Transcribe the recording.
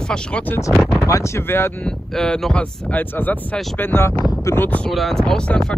Verschrottet, manche werden noch als Ersatzteilspender benutzt oder ins Ausland verkauft.